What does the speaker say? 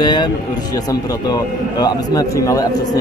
Určitě jsem proto, aby jsme přijímali a přesně.